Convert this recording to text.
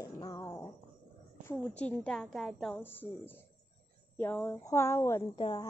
猫，附近大概都是有花纹的。